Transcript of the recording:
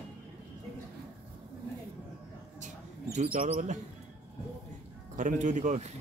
जू चारो बल्ले खरम चूदी को।